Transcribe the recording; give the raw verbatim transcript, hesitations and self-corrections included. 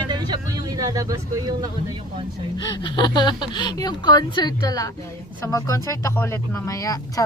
Then siya po yung ilalabas ko, yung nauna yung concert. Yung concert pala. So, mag-concert ako ulit mamaya.